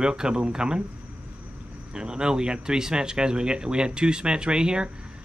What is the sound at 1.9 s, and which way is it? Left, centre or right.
Speech, centre.